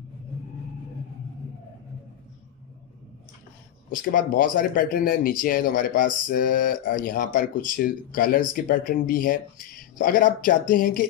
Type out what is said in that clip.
उसके बाद बहुत सारे पैटर्न हैं। नीचे आए तो हमारे पास यहाँ पर कुछ कलर्स के पैटर्न भी हैं। तो अगर आप चाहते हैं कि